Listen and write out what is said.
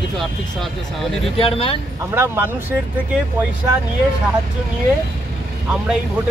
কিছু আর্থিক সাহায্য রিটায়ারমেন্ট। আমরা মানুষের থেকে পয়সা নিয়ে, সাহায্য নিয়ে আমরা এই ভোটে।